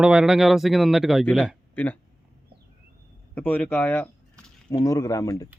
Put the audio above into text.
നമ്മുടെ വയനാടൻ കാലാവസ്ഥയ്ക്ക് നന്നായിട്ട് കായ്ക്കും അല്ലേ? പിന്നെ ഇപ്പോൾ ഒരു കായ 300 ഗ്രാം ഉണ്ട്.